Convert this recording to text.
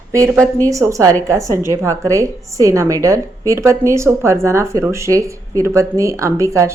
वीरपत्नी सौ सारिका संजय भाकरे, सेना मेडल, वीरपत्नी सौ फरजाना फिरोज शेख, वीरपत्नी अंबिका.